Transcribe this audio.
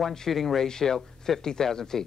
Shooting ratio, 50,000 feet.